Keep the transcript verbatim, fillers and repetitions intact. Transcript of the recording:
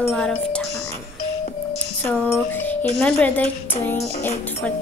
A lot of time. So here's my brother doing it for.